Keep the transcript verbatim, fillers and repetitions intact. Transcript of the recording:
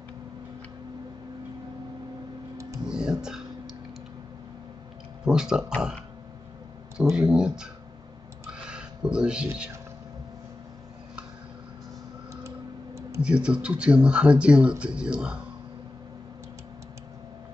Нет. Просто А. Тоже нет. Подождите. Где-то тут я находил это дело.